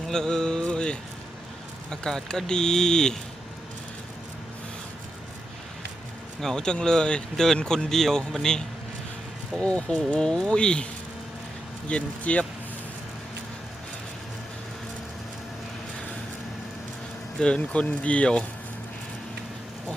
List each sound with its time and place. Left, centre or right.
0.1 s speech: centre
6.4 s speech: centre
9.6 s speech: left
11.9 s speech: left
17.4 s speech: left